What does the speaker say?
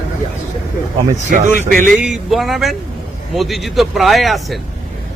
Amit Shah. Schedule পেলেই বানাবেন। মোদিজি তো প্রায় আসেন।